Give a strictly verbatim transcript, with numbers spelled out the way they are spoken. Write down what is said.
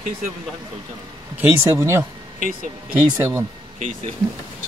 케이 세븐도 한 대 더 있잖아. 케이 세븐이요? 케이 세븐. 케이 세븐. 케이 세븐.